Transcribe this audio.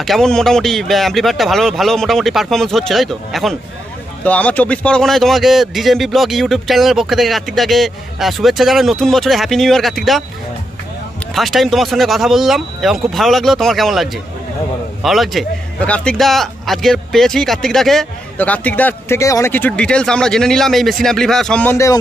কেমন মোটামুটি অ্যাম্পলিফায়ারটা ভালো ভালো মোটামুটি পারফরমেন্স হচ্ছে, তাই তো এখন? তো আমার 24 পরগনায় তোমাকে ডিজেএমবি ব্লগ ইউটিউব চ্যানেলের পক্ষ থেকে কার্তিক দাকে শুভেচ্ছা জানাই নতুন বছরে happy new year Kartik দা। ফার্স্ট টাইম তোমার সঙ্গে কথা বললাম এবং খুব ভালো লাগলো। তোমার কেমন লাগছে? ভালো লাগছে। তো কার্তিক দা আজকের পেয়েছি কার্তিক দাকে। তো কার্তিক দার থেকে অনেক কিছু ডিটেলস আমরা জেনে নিলাম এই মেশিন অ্যাম্পলিফায়ার সম্বন্ধে এবং।